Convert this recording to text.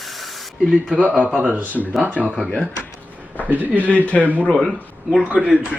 1리터가 받아졌습니다. 정확하게. 이제 1리터의 물을 물 끓일.